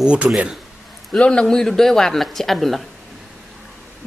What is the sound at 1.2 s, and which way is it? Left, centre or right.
Speech, centre.